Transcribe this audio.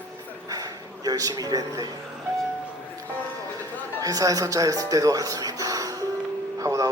열심히 일했는데 회사에서 잘렸을 때도 한숨이 푹 하고.